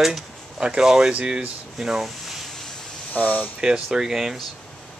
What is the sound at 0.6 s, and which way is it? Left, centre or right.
Speech, centre.